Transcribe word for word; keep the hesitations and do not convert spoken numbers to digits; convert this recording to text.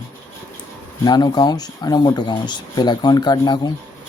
નાનો કૌંસ અને મોટો કૌંસ. પહેલાં ઘન કાઢી નાખું.